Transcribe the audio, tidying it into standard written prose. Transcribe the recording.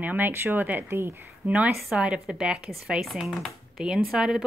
Now make sure that the nice side of the back is facing the inside of the